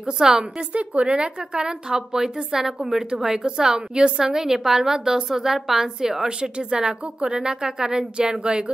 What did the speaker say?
छ। त्यस्तै कोरोनाका कारण थप 35 जनाको मृत्यु भएको छ। यो सँगै नेपालमा 10,568 जनाको कोरोनाका कारण ज्यान गएको।